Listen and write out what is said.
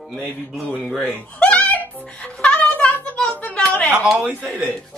Navy blue and gray. What? How was I supposed to know that? I always say that.